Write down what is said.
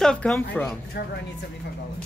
Stuff come from? Trevor, I need $75.